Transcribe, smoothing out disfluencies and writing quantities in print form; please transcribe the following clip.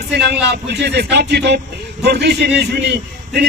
སི་ནང་ལ་ཕུལ་ཅེས་སི་སྐབས་ཅིག་ཐོབ། མདོར་བསྡུས་ཤིག་ངས་ཞུ་ནི། ཏེ་ནེ།